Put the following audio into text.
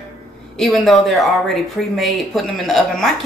Even though they're already pre-made, putting them in the oven. My